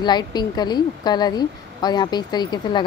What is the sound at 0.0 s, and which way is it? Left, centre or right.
A woman's voice, centre.